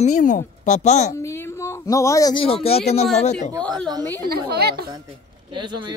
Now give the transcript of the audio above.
Mismo, papá. Lo mismo. No vayas, hijo, quédate analfabeto. Lo mismo. Analfabeto. Eso me